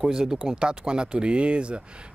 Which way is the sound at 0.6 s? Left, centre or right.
Right.